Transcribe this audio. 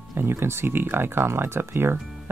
And you can see the icon lights up here.